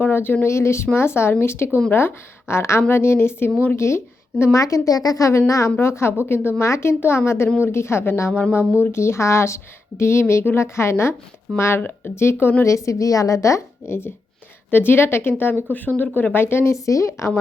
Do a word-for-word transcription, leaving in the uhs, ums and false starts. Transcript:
করার জন্য ইলিশ মাছ আর মিষ্টি কুমড়া, আর আমরা নিয়ে নিচ্ছি মুরগি। কিন্তু মা কিন্তু একা খাবেন না, আমরাও খাবো। কিন্তু মা কিন্তু আমাদের মুরগি খাবে না। আমার মা মুরগি, হাঁস, ডিম এগুলা খায় না। মার যে কোনো রেসিপি আলাদা। এই যে তো জিরাটা কিন্তু আমি খুব সুন্দর করে বাইটা নিচ্ছি। আমার।